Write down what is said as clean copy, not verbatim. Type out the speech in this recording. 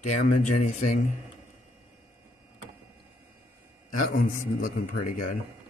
damage anything. That one's looking pretty good.